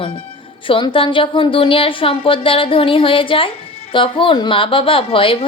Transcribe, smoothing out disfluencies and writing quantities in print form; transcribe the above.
সন্তান যখন দুনিয়ার সম্পদ দ্বারা ধনী হয়ে যায়, তখন মা বাবা ভয়ে ভয়ে।